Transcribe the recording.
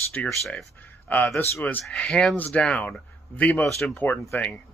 SteerSafe. This was hands down the most important thing.